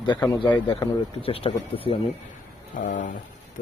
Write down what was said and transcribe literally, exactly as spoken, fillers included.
দেখানো যায় দেখানোর একটু চেষ্টা করতেছি আমি। আহ, তো।